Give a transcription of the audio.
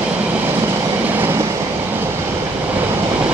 (no speech)